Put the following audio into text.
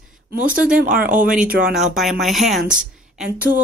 Most of them are already drawn out by my hands, and two